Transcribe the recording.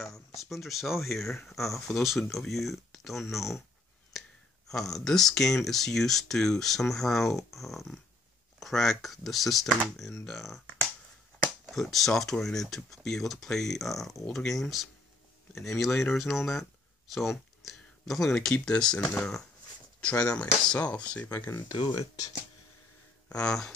Splinter Cell here, for those of you that don't know, this game is used to somehow crack the system and put software in it to be able to play older games and emulators and all that. So I'm definitely going to keep this and try that myself, see if I can do it.